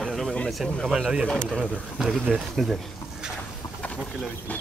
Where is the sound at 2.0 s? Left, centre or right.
Centre.